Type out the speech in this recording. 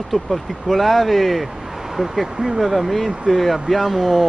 Molto particolare perché qui veramente abbiamo